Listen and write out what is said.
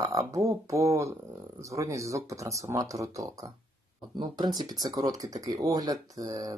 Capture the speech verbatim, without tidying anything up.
Або по зворотній зв'язок по трансформатору тока. Ну, в принципі, це короткий такий огляд.